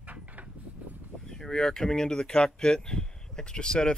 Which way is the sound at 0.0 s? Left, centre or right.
Right.